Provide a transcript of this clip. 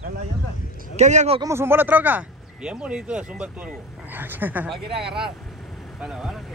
¿Qué viejo? ¿Cómo zumbó la troca? Bien bonito de zumba el turbo. ¿Cuál quiere agarrar? Para la bala.